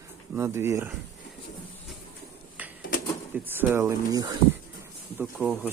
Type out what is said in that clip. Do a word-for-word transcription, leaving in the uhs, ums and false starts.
На двір. Підселим їх до когось.